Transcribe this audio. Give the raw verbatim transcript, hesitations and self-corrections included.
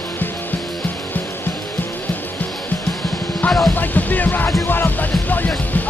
I don't like to be around you, I don't like to smell your.